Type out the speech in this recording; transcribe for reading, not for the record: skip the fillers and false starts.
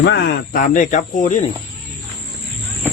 มาตามเลขจับคู่ดินี่